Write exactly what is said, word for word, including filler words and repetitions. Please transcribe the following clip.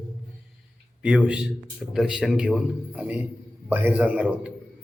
पियुष. तर दर्शन घेऊन आम्ही बाहेर जाणार आहोत.